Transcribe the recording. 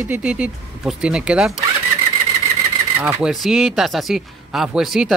Pues tiene que dar a fuercitas, así, a fuercitas.